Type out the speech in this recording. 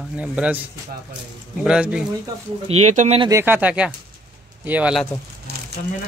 नहीं, ब्रश। देसी पापड़ है ये। ब्रश भी। वही का प्रोडक्ट। ये तो मैंने देखा था क्या, ये वाला तो। हाँ, सब।